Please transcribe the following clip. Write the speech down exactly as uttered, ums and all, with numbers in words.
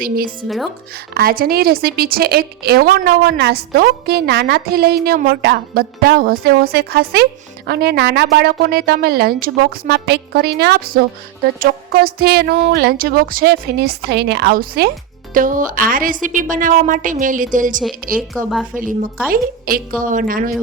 Miss vlog. આજની recipe છે એક એવો નવો નાસ્તો કે નાનાથી લઈને મોટા બધા હોશે હોશે ખાશે અને નાના બાળકોને તમે લંચ બોક્સમાં પેક કરીને આપશો તો ચોક્કસથી એનું લંચ બોક્સ છે ફિનિશ થઈને આવશે. તો આ રેસીપી બનાવવા માટે મેં લીધેલ છે એક બાફેલી મકાઈ, એક નાનો એવો.